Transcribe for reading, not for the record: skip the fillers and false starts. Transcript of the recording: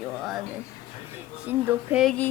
좋아하는 신도 폐기.